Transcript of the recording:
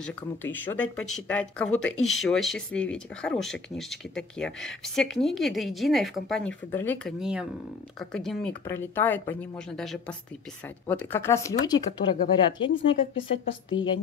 Же кому-то еще дать почитать, кого-то еще осчастливить. Хорошие книжечки такие. Все книги до единой в компании Faberlic, они как один миг пролетают, по ним можно даже посты писать. Вот как раз люди, которые говорят, я не знаю, как писать посты, я